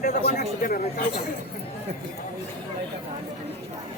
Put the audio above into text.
100 देणार नाही, चालू करा.